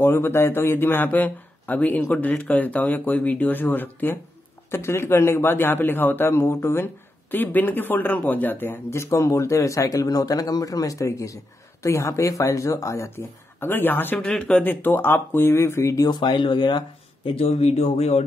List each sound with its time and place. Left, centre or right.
0.0 s a man's voice: left
13.1 s speech: left
14.1 s speech: centre
14.6 s a man's voice: left
16.1 s speech: left